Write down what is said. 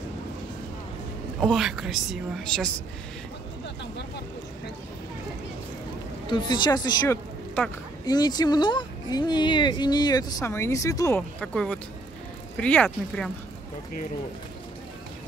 Ой, красиво. Сейчас. Тут сейчас еще так и не темно, и не это самое, и не светло. Такой вот приятный прям. Как Европа.